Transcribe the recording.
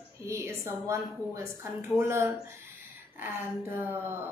He is the one who is controller, and.